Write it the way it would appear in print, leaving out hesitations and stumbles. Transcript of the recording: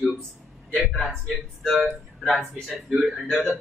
Tubes that transmits the transmission fluid under the.